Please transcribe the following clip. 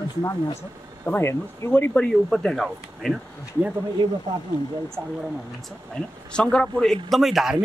चुनाव यहाँ छ, तपाईँ हेर्नुहोस्, यो वरिपरि यो उपत्यका हो होइन। यहाँ तपाईँ एउटा पार्टमा हुन्छ, चारवटामा हुनुहुन्छ होइन। शङ्करापुर एकदमै धार्मिक।